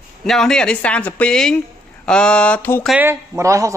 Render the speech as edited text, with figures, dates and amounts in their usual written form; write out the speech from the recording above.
អ្នកនរគ្នាអានេះ32អ៊ីង2K 160។